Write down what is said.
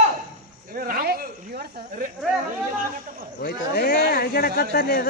ಹೋಯ್ತು. ಏ, ಅಳ್ಗ್ಯಾಡಕತ್ತಲ್ಲಿ ಅದು.